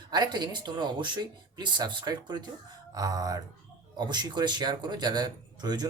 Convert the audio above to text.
আরেকটা জিনিস, তোমরা অবশ্যই প্লিজ সাবস্ক্রাইব করে দিও, আর অবশ্যই করে শেয়ার করো যারা প্রয়োজন।